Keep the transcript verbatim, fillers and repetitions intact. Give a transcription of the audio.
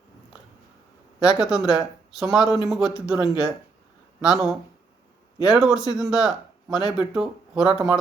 ಯಾಕಂತಂದರೆ ಸುಮಾರು ನಿಮಗೆ ಗೊತ್ತಿದ್ದಂಗೆ ನಾನು ಎರಡು ವರ್ಷದಿಂದ ಮನೆ ಬಿಟ್ಟು ಹೋರಾಟ ಮಾಡ್ತಾ.